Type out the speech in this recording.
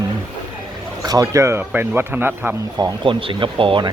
Culture เป็นวัฒนธรรมของคนสิงคโปร์นะ